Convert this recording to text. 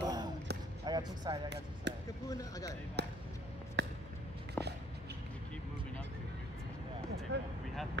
I got too excited. I got too excited. Kapuna, I got it. You keep moving up to it. We have.